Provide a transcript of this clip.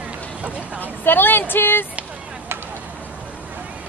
Settle in, twos.